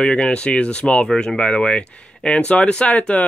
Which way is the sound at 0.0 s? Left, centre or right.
Centre.